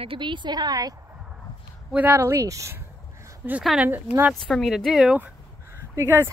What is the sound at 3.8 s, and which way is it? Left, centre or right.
Speech, right.